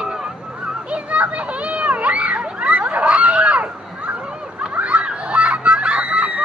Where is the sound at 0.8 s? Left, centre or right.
Right.